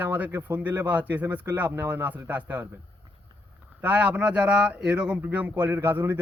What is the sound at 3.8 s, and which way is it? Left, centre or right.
A man's voice, centre.